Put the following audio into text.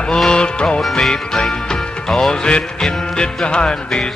Brought me pain, 'cause it ended behind these.